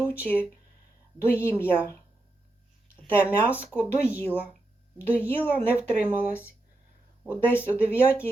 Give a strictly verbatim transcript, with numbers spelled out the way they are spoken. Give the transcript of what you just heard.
Чи доїм я те м'яско, доїла. Доїла, не втрималась. О десь о дев'ятій.